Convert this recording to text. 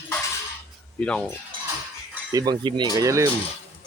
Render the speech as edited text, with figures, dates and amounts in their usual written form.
พี่น้องที่เบิ่งคลิปนี้ก็อย่าลืม